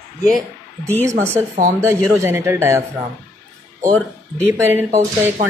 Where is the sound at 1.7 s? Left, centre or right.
Centre.